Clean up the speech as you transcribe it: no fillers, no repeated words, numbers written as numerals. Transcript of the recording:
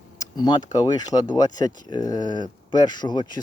Матка вийшла 21 числа.